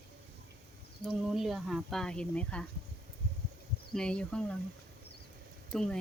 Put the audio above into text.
ตรงนู้นเรือหาปลาเห็นไหมคะ ไหนอยู่ข้างหลัง ตรงไหน